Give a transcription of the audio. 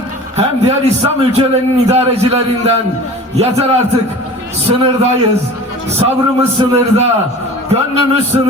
Hem diğer İslam ülkelerinin idarecilerinden yeter artık, sınırdayız. Sabrımız sınırda, gönlümüz sınırda.